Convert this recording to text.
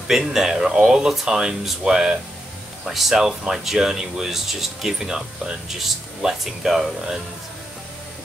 Been there all the times where myself, my journey was just giving up and just letting go, and